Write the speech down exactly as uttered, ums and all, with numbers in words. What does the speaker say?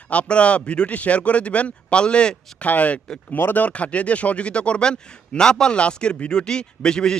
আপনারা ভিডিওটি শেয়ার করে দিবেন, পারলে খা- মরদেহর খাটিয়ে দিয়ে সহযোগিতা করবেন, না পারলে আজকের ভিডিওটি বেশি বেশি।